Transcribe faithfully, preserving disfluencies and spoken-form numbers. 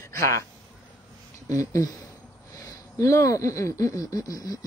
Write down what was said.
Ha. Mm-mm. Non, mm-mm, mm-mm, mm-mm.